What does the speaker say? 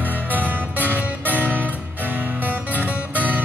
(no speech)